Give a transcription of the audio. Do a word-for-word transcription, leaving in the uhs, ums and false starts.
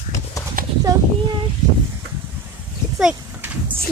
So here, it's like.